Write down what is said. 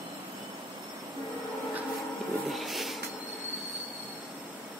ये।